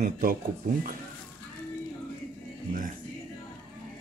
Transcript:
На този купунг. Не.